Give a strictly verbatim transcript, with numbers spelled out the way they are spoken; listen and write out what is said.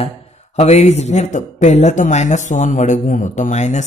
હવે એવી જ રીતે તો પહેલાં તો માઇનસ વન વડે ગુણો, તો માઇનસ.